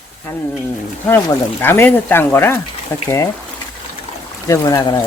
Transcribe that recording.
한 서너 번 정도 남해에서 딴 거라 이렇게 지저분하거나.